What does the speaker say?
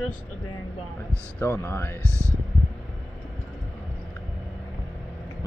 Just a dang bomb. It's still nice.